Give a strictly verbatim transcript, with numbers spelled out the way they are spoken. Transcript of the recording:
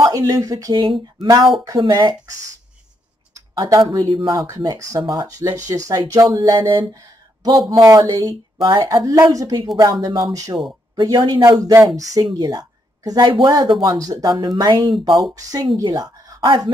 Martin Luther King, Malcolm X. I don't really Malcolm X so much. Let's just say John Lennon, Bob Marley, right? Had loads of people round them, I'm sure. But you only know them singular because they were the ones that done the main bulk singular. I've